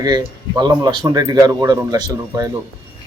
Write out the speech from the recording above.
అలాగే పల్లం లక్ష్మణ్ రెడ్డి గారు కూడా 2 లక్షల రూపాయలు.